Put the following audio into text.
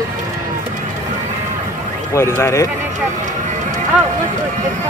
Wait, is that it? Oh, look, it's